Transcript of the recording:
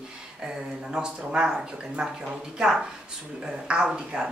Il nostro marchio, che è il marchio Audica, Audica.